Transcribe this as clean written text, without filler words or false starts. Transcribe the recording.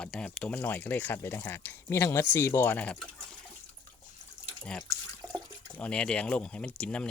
นะครับ ตัวมันน้อยก็เลยคัดไว้ต่างหาก มีทั้งหมดสี่บ่อนะครับ นะครับ เอาแหนแดงลงให้มันกินนำ